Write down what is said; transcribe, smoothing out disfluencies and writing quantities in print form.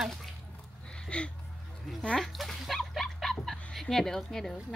Hả? Nghe được, nghe được.